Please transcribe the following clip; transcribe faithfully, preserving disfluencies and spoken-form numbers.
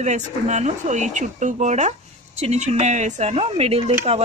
వేసుకున్నాను. సో ఈ చుట్టూ కూడా చిన్న చిన్నవి వేసాను. మిడిల్ది కవర్.